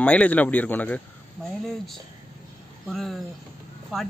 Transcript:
மைலேஜ்லாம் எப்படி இருக்கும் உனக்கு? மைலேஜ் ஒரு 40.